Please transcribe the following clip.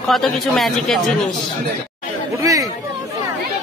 কত কিছু ম্যাজিকের জিনিস। উঠবি?